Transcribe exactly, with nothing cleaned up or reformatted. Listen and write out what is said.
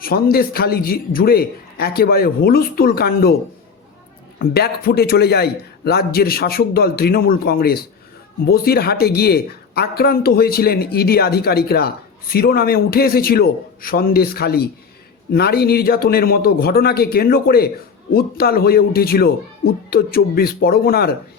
সন্দেশখালি জুড়ে একেবারে হুলস্থুল কাণ্ড, ব্যাকফুটে চলে যায় রাজ্যের শাসক দল তৃণমূল কংগ্রেস। বসিরহাটে গিয়ে আক্রান্ত হয়েছিলেন ইডি আধিকারিকরা। শিরোনামে উঠে এসেছিল সন্দেশখালি। নারী নির্যাতনের মতো ঘটনাকে কেন্দ্র করে উত্তাল হয়ে উঠেছিল উত্তর চব্বিশ পরগনার।